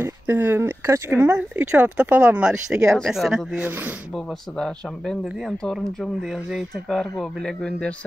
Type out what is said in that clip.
Kaç gün var? 3 hafta falan var işte gelmesine. Az kaldı diye babası da akşam. Ben de diyen toruncum diyen zeytin kargo bile gönderse.